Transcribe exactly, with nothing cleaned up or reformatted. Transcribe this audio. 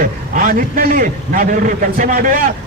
ಆ ನಿಟ್ಟಿನಲ್ಲಿ ನಾವೆಲ್ಲರೂ ಕೆಲಸ ಮಾಡುವ.